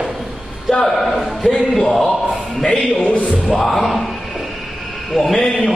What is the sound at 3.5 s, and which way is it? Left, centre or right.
Speech, centre.